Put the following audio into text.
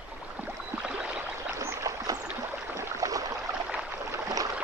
(no speech)